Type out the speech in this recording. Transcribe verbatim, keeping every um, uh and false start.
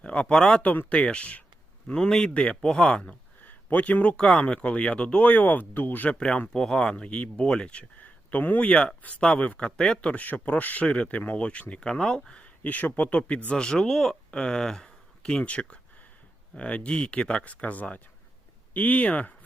Апаратом теж, ну, не йде, погано. Потім руками, коли я додоював, дуже прям погано, їй боляче. Тому я вставив катетер, щоб розширити молочний канал і щоб ото підзажило е, кінчик е, дійки, так сказати. І